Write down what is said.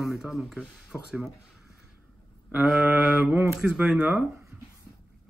Le méta, donc forcément. Bon, Trisbaena.